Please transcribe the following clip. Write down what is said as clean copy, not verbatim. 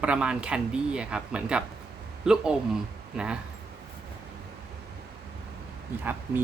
ประมาณ candy ครับ เหมือนกับ ลูกอมนะ นี่ครับมี